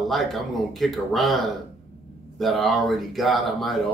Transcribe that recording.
Like, I'm gonna kick a rhyme that I already got. I might have